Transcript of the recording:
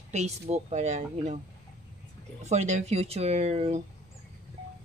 Facebook para, for their future.